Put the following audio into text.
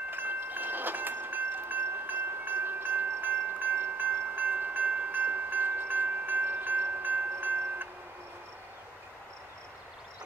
(no speech)